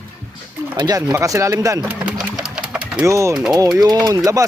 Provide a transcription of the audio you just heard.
Andyan, makasilalim dan. Yun, oh, yun, labas.